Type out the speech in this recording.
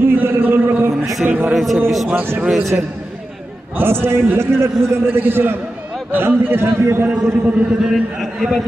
এখানে সিলভা রয়েছে, বিসমার্ক রয়েছে। ফার্স্ট টাইম লক্ষ্মীন্দর টুডুকে আমরা দেখেছিলাম ডান দিকে ঝাঁপিয়ে বলের গতিপথ রুখে দিলেন। এবার।